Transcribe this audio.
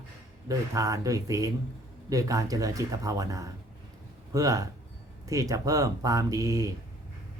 ด้วยทานด้วยศีลด้วยการเจริญจิตภาวนา เพื่อ ที่จะเพิ่มความดี